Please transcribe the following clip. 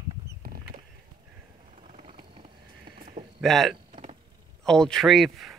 That old tree